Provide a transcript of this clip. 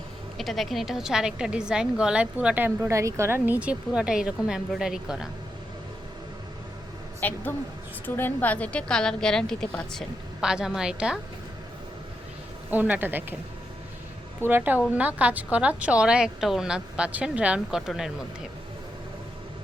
এটা দেখেন, এটা হচ্ছে আরেকটা ডিজাইন, গলায় পুরাটা এমব্রয়ডারি করা, নিচে পুরাটা এরকম এমব্রয়ডারি করা। একদম স্টুডেন্ট বাজেটে কালার গ্যারান্টিতে পাচ্ছেন। পাজামা এটা, ওড়নাটা দেখেন, পুরাটা ওড়না কাজ করা, চড়া একটা ওড়না পাচ্ছেন রাউন্ড কটনের মধ্যে।